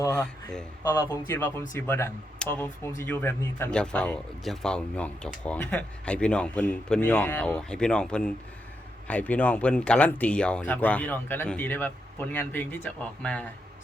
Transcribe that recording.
เออ เพราะว่าผมคิดว่าผมสิบ่ดัง เพราะผมสิอยู่แบบนี้ตลอด อย่าเฝ้า ไป อย่าเฝ้าย่องเจ้าของ ให้พี่น้องเพิ่นย่องเอา ให้พี่น้องเพิ่นการันตีเอาดีกว่า ครับให้พี่น้องการันตีเลยว่าผลงานเพลงที่จะออกมา